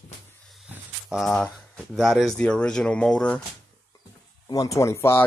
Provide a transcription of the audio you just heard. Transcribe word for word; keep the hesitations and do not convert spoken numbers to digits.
Uh, that is the original motor, one twenty-five.